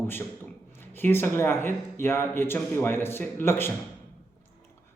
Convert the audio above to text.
शकतो. हे सगळे आहेत या HMP व्हायरसचे लक्षणं.